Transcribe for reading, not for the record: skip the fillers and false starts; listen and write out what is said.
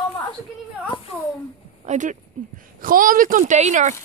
Maar als ik er niet meer afkom. Hij doet gewoon op de container.